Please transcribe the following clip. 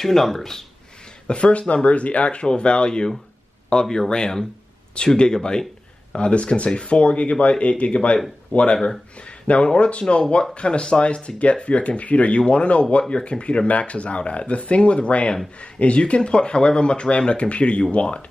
Two numbers. The first number is the actual value of your RAM, 2 gigabyte. This can say 4 gigabyte, 8 gigabyte, whatever. Now, in order to know what kind of size to get for your computer, you want to know what your computer maxes out at. The thing with RAM is you can put however much RAM in a computer you want.